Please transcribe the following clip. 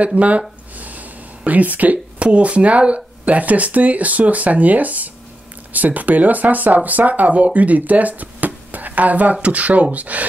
Complètement risqué pour au final la tester sur sa nièce, cette poupée-là, sans avoir eu des tests avant toute chose.